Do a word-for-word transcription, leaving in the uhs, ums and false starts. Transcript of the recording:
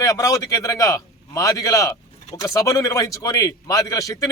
అమరావతి కేంద్రంగా మాదిగల ఒక సభను నిర్వహించుకొని మాదిగల శక్తిని.